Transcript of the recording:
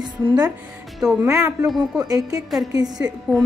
सुंदर। तो मैं आप लोगों को एक एक करके इस